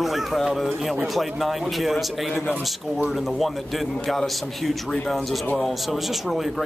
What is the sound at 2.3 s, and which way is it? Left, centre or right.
Speech, centre.